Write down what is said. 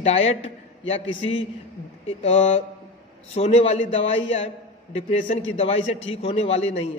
Diet या किसी सोने वाली दवाई या डिप्रेशन की दवाई से ठीक होने वाली नहीं है।